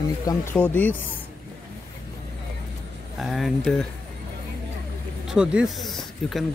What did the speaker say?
You come through this, and through this you can